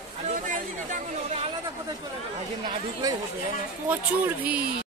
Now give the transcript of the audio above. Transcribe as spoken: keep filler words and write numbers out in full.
প্রচুর ভিড়।